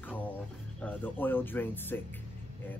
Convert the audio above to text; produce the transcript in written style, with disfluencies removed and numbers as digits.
Call the oil drain sink. And